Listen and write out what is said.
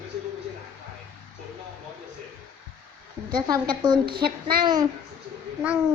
ผมจะทำ Cartoon Cat นั่ง นั่ง